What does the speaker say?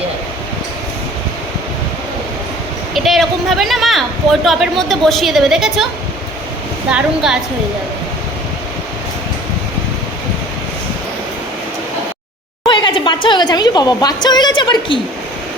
এটা এরকমভাবে না মা টবের মধ্যে বসিয়ে দেবে, দেখেছো? দারুণ গাছ হয়ে যাবে। হয়ে গেছে, বাচ্চা হয়ে গেছে। আমি বাবা বাচ্চা হয়ে গেছে আবার কি?